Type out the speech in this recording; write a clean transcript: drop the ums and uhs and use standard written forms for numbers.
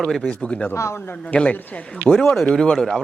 പേര് ഫേസ്ബുക്കിന്റെ അകത്തുണ്ട് അല്ലേ? ഒരുപാട് പേര്, ഒരുപാട് പേര്.